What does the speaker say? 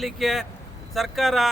ಸರ್ಕಾರ.